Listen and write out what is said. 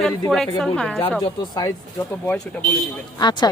4XL, হ্যাঁ, যার যত সাইজ যত বয়স ওটা বলে দিবেন। আচ্ছা।